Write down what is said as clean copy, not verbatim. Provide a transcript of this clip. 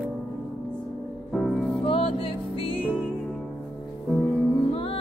For they feel.